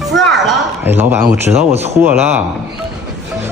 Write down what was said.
服软了。哎，老板，我知道我错了。